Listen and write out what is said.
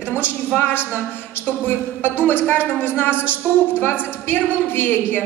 Поэтому очень важно, чтобы подумать каждому из нас, что в 21 веке.